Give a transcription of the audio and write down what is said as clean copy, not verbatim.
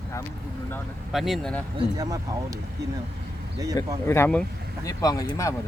ถามคุณดูน้องนะ ปลานิ่นนะนะ เออจะเอามาเผาดิกินเอาเดี๋ยวอย่าป้อง ไปถามมึง นี่ปองกับยี่มาบ่